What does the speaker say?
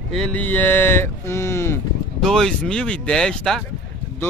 Ele é um 2010, tá?